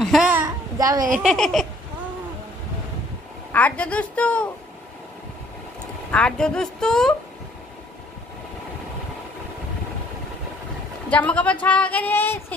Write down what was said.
হ্যাঁ যাবে। আর্য দুস্তু, আর্য দুস্তু, জামা কাপড় ছাড়া গেছে।